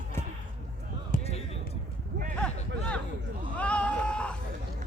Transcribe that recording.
제 이기는 팀.